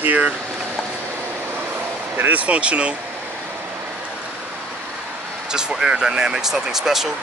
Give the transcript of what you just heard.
Here, it is functional, just for aerodynamics, nothing special.